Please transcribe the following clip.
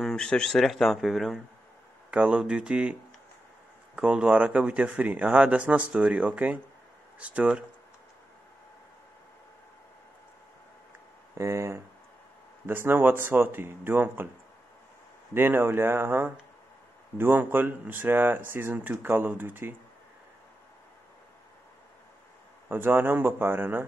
شتەش سەریحتان پێ برم. Call of Duty Cold War ەکە بوویتە free. ئەها دەستنە store ی. Okay، store، دەستنە What's Hot ی دووەم قل دێنە ئەو لە. ئەها دووەم قل نووسرا Season 2 Call of Duty. ئەو جوان هەم بە پارەنە.